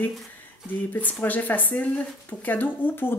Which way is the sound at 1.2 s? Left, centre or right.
Left.